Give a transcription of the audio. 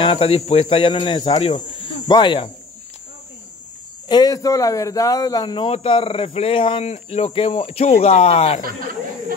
Está dispuesta, ya no es necesario. Vaya. Esto, la verdad, las notas reflejan lo que hemos... ¡Chugar!